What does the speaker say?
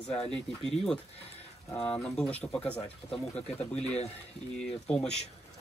За летний период нам было что показать, потому как это были и помощь.